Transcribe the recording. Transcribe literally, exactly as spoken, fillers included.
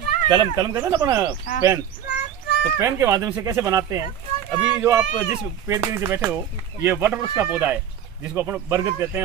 कलम कलम कहते हैं ना अपना पेन, तो पेन के माध्यम से कैसे बनाते हैं। अभी जो आप जिस पेड़ के नीचे बैठे हो ये वट वृक्ष का पौधा है, जिसको अपन बरगद कहते हैं।